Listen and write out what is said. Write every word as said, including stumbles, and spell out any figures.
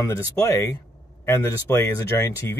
On the display, and the display is a giant T V.